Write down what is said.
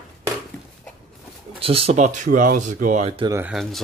Just about 2 hours ago, I did a hands-on.